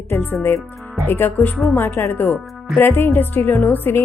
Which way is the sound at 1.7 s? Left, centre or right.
Left.